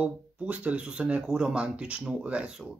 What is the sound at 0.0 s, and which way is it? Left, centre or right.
Speech, right.